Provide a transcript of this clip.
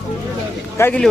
काय गेली?